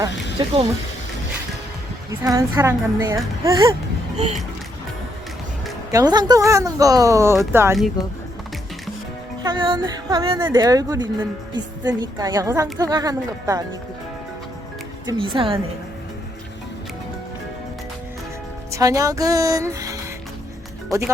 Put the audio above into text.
조금 이상한 사람 같네요. 영상통화하는 것도 아니고 화면에 내 얼굴 있으니까 영상통화하는 것도 아니고 좀 이상하네요. 저녁은 어디가?